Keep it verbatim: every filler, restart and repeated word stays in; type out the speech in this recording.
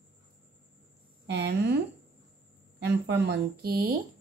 M, M for monkey.